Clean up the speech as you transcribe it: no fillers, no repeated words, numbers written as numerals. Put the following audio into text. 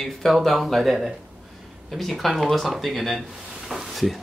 He fell down like that. That means he climbed over something and then. See.